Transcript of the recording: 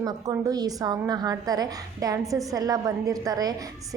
ಮಕ್ಕೊಂಡು ಈ ಸಾಂಗ್ನ ಹಾಡ್ತಾರೆ. ಡ್ಯಾನ್ಸರ್ಸ್ ಎಲ್ಲ ಬಂದಿರ್ತಾರೆ.